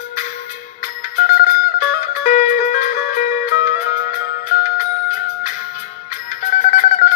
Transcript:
(no speech)